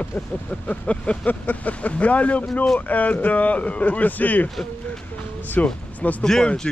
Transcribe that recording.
Я люблю это усіх. Все, с наступающим.